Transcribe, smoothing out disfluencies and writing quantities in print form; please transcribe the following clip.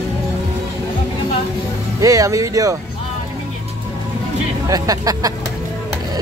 Ambil video.